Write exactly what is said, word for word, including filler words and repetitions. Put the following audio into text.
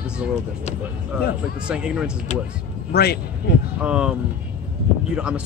This is a little different, but uh, Yeah. like the saying, ignorance is bliss. Right. Um, you know, I'm